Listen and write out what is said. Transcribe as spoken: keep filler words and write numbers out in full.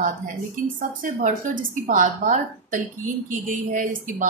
हैं, लेकिन सबसे बढ़कर जिसकी बार बार तलकीन की गई है, जिसकी।